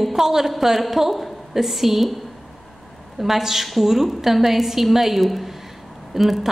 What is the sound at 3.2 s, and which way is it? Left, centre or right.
A woman's voice, centre.